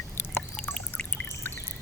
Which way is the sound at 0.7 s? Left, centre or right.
Centre.